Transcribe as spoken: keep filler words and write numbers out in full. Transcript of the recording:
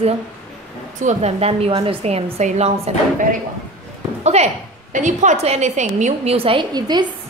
Two of them, then you understand, say long sentence very well. Okay, then you point to anything. Miu, Miu say, is this?